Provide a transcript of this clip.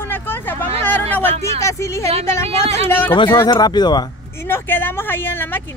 Una cosa, vamos a dar una vueltica así ligerita a las motos y luego ¿Cómo eso va a ser rápido, va? Y nos quedamos ahí en la máquina.